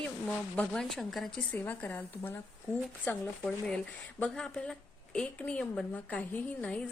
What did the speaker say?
भगवान शंकराची सेवा कराल, तुम्हाला खूप चांगलं फळ मिळेल. बघा, आपल्याला एक नियम बनवा, काहीही नाही.